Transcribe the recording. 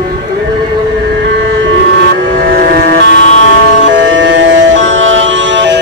(no speech)